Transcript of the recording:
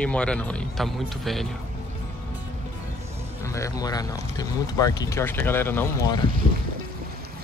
Mora não, hein? Tá muito velho. Não deve morar não. Tem muito barquinho que eu acho que a galera não mora.